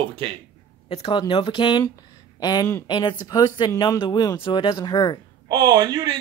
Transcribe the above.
Novocaine. It's called Novocaine, and it's supposed to numb the wound so it doesn't hurt. Oh, and you didn't.